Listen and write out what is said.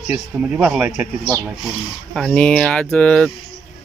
Chest मध्ये भरलाय, छातीत भरलाय पूर्ण. आणि आज.